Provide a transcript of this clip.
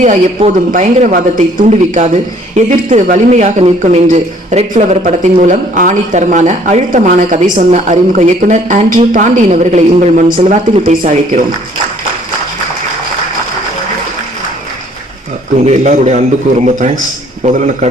எப்போதும் பயங்கரவாதத்தை தூண்டுவிக்காது, எதிர்த்து வலிமையாக நிற்கும் என்று ரெட் ஃபிளவர் படத்தின் மூலம் ஆணித்தரமான அழுத்தமான கதை சொன்ன அறிமுக இயக்குனர் ஆண்ட்ரூ பாண்டியன் அவர்களை உங்கள் முன் சில வார்த்தைகள் பேச அழைக்கிறோம். உங்கள் எல்லாருடைய அன்புக்கும் ரொம்ப thanks. முதல்ல நான்.